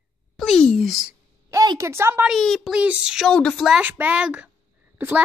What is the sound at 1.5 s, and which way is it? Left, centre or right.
Speech, right.